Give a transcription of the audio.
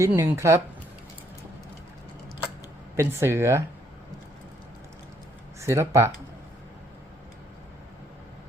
ชิ้นหนึ่งครับ เป็นเสือ ศิลปะ